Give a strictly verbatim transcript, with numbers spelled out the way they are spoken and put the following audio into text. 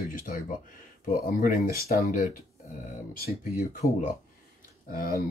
Just over, but I'm running the standard um, C P U cooler, and